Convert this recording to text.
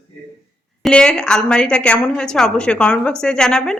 আলমারিটা কেমন হয়েছে অবশ্যই কমেন্ট বক্সে জানাবেন।